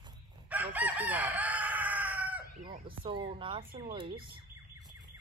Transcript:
That's what you want. You want the soil nice and loose.